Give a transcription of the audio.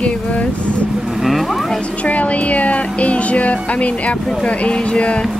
Gave us Australia, Asia, I mean Africa, Asia.